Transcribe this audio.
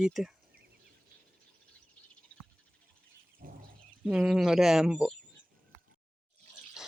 Діти. Рембо.